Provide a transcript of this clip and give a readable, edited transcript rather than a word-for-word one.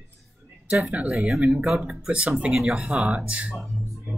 Definitely. I mean, God puts something in your heart.